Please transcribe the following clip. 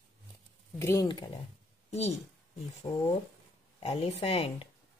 Green color. E. E for elephant.